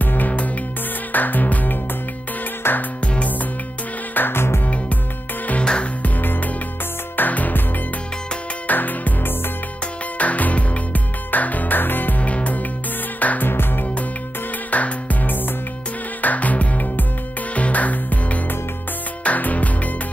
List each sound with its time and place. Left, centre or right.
0.0 s music: left
2.6 s music: left
4.1 s music: left
5.6 s music: left
7.2 s music: left
8.6 s music: left
13.5 s music: left
14.7 s music: left